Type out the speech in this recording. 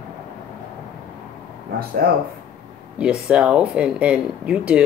Myself. Yourself, and you do.